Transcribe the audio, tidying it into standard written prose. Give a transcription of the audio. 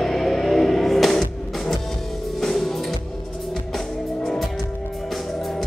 (no speech)